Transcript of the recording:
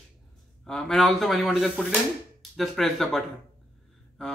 And also when you want to just put it in, just press the button.